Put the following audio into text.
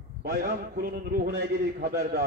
Bayram kulunun ruhuna hediye haberdar.